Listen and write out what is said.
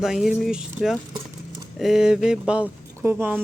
23 lira ve balkovan.